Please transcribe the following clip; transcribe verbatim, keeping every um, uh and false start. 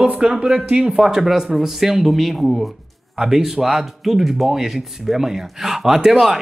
Vou ficando por aqui, um forte abraço pra você, um domingo abençoado, tudo de bom e a gente se vê amanhã. Até mais!